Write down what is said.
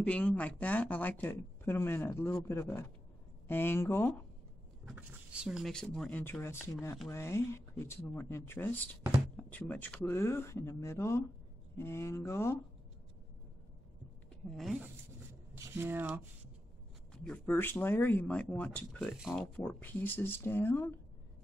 Being like that, I like to put them in a little bit of an angle. Sort of makes it more interesting that way. Creates a little more interest. Not too much glue in the middle. Angle. Okay. Now, your first layer, you might want to put all four pieces down.